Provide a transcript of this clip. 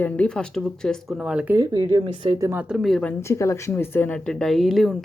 అండి. First book చేసుకున్న వాళ్ళకి. వీడియో మిస్ అయితే మాత్రం మీరు మంచి కలెక్షన్ మిస్ అయినట్టే. డైలీ.